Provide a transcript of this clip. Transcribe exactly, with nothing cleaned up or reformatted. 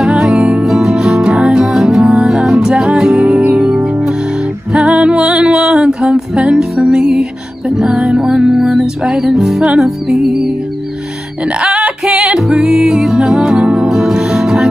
Crying. nine one one, I'm dying. nine one one, come fend for me. But nine one one is right in front of me. And I can't breathe, no. I